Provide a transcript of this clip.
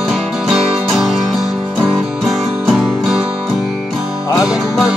I've been working.